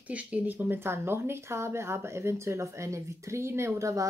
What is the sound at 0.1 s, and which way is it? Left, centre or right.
Speech, right.